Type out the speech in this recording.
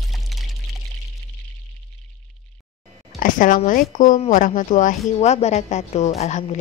Assalamualaikum warahmatullahi wabarakatuh. Alhamdulillah.